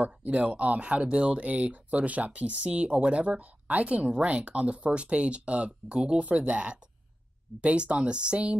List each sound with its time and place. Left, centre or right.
0.0 s speech: right